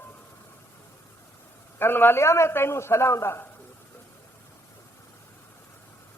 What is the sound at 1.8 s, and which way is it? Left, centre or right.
Speech, left.